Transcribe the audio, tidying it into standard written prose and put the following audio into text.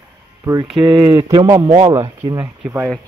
Porque tem uma mola aqui, né, que vai aqui.